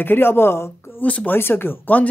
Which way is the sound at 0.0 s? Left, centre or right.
Left.